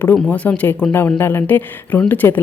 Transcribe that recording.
మోసం చేయకుండా ఉండాలంటే రెండు చేతులు.